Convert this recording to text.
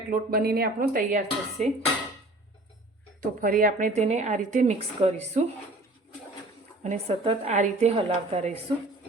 લોટ બનીને આપણો તૈયાર થશે. તો ફરી આપણે તેને આ રીતે મિક્સ કરીશું અને સતત આ રીતે હલાવતા રહીશું.